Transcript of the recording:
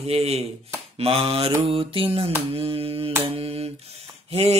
हे Maruti नंदन। हे।